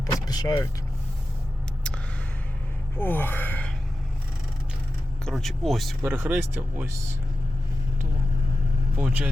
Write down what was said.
Поспішають. Ох. Коротше, ось перехрестя, ось. То, получається.